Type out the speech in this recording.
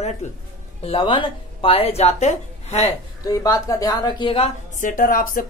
लवण पाए जाते हैं। तो ये बात का ध्यान रखिएगा। सेटर आपसे।